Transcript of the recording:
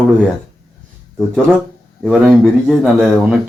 হয়ে আছে। তো চলো এবার আমি বেরিয়ে যাই, নাহলে অনেক।